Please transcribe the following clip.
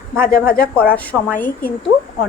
ভাজা ভাজা করার সময়ই কিন্তু।